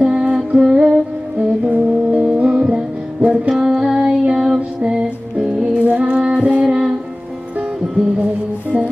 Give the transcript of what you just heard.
Elurra, uharka jausten bibarrera, beti gaitza.